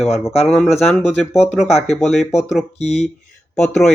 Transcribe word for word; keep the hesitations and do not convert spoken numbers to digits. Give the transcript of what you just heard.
পারবো, কারণ আমরা জানবো যে পত্র কাকে বলে, পত্র কি, পত্র।